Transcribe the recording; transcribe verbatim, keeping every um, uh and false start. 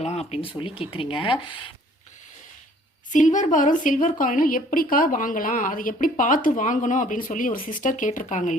அப்படின்னு சொல்லி கேட்குறீங்க. சில்வர் பாரும் சில்வர் காயினும் எப்படிக்கா வாங்கலாம், அது எப்படி பார்த்து வாங்கணும் அப்படின்னு சொல்லி ஒரு சிஸ்டர் கேட்டிருக்காங்க.